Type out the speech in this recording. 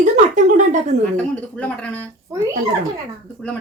ഇത് മട്ടൻ കൊണ്ടാ ഉണ്ടാക്കുന്നത്. മട്ടൻ കൊണ്ട്, ഇത് ഫുള്ള് മട്ടനാണ്. ഇത് ഫുള്ള്.